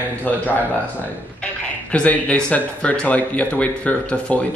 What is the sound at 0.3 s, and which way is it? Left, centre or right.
Speech, centre.